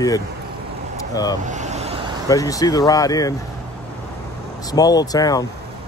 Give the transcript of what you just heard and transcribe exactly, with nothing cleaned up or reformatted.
Kid. Um, but as you can see the ride in, small little town.